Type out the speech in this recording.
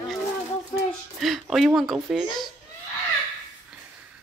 Goldfish. Oh, you want goldfish?